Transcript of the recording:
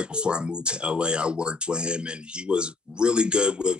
Before I moved to LA, I worked with him and he was really good with